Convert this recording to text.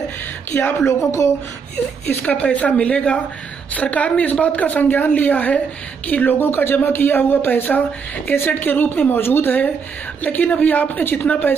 कि आप लोगों को इसका पैसा मिलेगा। सरकार ने इस बात का संज्ञान लिया है कि लोगों का जमा किया हुआ पैसा एसेट के रूप में मौजूद है, लेकिन अभी आपने जितना पैसा